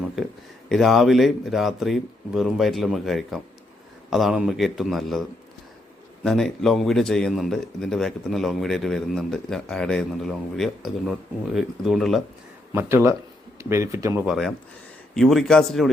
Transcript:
നമുക്ക് രാവിലെയും രാത്രിയും വെറും വയറ്റിൽ നമുക്ക് കഴിക്കാം. അതാണ് നമുക്ക് ഏറ്റവും നല്ലത്. ഞാൻ ലോങ് വീഡിയോ ചെയ്യുന്നുണ്ട്, ഇതിൻ്റെ ബാക്കിൽ തന്നെ ലോങ് വീഡിയോ ആയിട്ട് വരുന്നുണ്ട്, ആഡ് ചെയ്യുന്നുണ്ട് ലോങ് വീഡിയോ. ഇതുകൊണ്ടുള്ള മറ്റുള്ള ബെനിഫിറ്റ് നമ്മൾ പറയാം. യൂറിക് ആസിഡിന്.